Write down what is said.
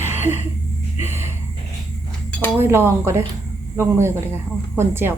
โอ้ยลองก่อนเด้อลงมือก่อนเลยค่ะคนเจียว